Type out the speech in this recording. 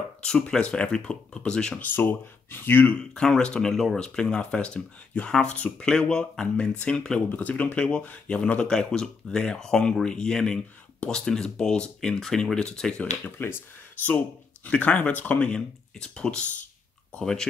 Two players for every position. So you can't rest on your laurels playing that first team. You have to play well and maintain play well, because if you don't play well, you have another guy who's there hungry, yearning, busting his balls in training, ready to take your place. So the Kai Havertz coming in, it puts Kovacic.